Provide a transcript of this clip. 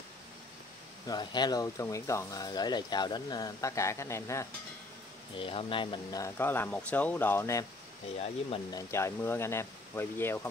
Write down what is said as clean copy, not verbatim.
Rồi hello cho Nguyễn Toàn gửi lời chào đến tất cả các anh em ha. Thì hôm nay mình có làm một số đồ anh em. Thì ở dưới mình trời mưa nha anh em, quay video không.